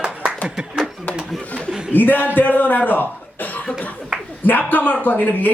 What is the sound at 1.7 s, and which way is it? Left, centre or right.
Chuckle, centre.